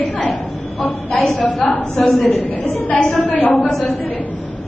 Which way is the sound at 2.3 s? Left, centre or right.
Left.